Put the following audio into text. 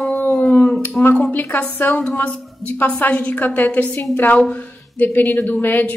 uma complicação de passagem de catéter central, dependendo do médico.